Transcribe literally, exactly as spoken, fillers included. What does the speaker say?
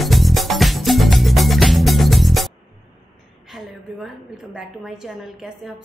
Hello everyone, welcome back to my channel. कैसे हैं आप?